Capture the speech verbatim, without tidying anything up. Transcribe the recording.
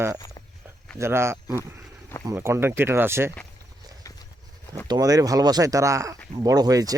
যারা content creator আছে, তোমাদের ভালোবাসায় তারা বড় হয়েছে।